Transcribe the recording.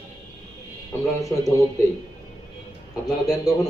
আমরা অনেক সময় ধমক দেই, আপনারা দেন কখনো?